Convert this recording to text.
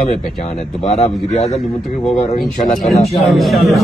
हमें पहचान है। दोबारा वज़ीर आज़म भी मुंतखब होगा और इंशाअल्लाह ताला।